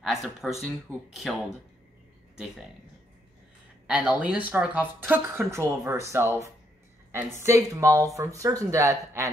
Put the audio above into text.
As the person who killed the thing. And Alina Starkov took control of herself and saved Mal from certain death and